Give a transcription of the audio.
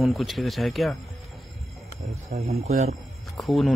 कुछ है क्या? ऐसा हमको यार खून।